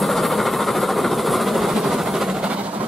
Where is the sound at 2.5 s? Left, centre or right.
Right.